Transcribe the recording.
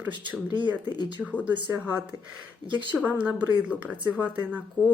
Про що мріяти і чого досягати. Якщо вам набридло працювати на когось,